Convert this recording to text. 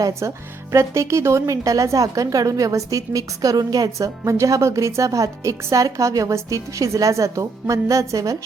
करायचं. प्रत्येकी 2 मिनिटाला झाकण काढून व्यवस्थित मिक्स करून घ्यायचं, म्हणजे हा भगरीचा भात एकसारखा व्यवस्थित शिजला जातो. मंद आचेवर.